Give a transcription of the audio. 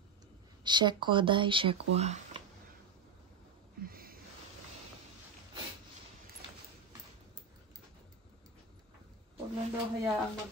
Shekwa dai, shekwa. Huwag lang daw hayaang.